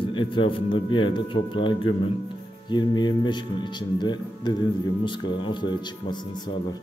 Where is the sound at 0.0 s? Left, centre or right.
Left.